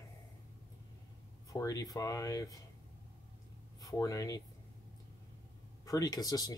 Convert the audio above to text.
485, 490. Pretty consistent